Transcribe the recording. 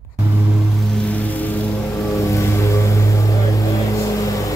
All right, thanks.